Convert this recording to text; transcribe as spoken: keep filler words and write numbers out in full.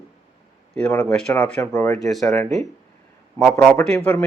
ఇది మనకు western option provide చేశారండి. మా ప్రాపర్టీ ఇన్ఫర్మేషన్.